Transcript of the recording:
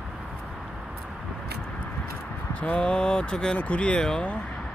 저쪽에는 구리예요.